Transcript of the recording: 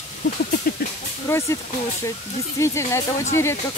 Просит кушать. Действительно, это очень редко.